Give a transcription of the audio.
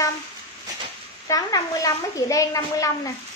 Trắng 55 mấy chị, đen 55 nè.